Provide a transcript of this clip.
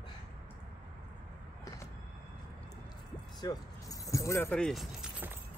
Все, аккумулятор есть.